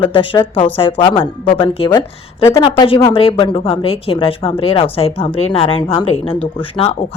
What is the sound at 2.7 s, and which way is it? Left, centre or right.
Speech, left.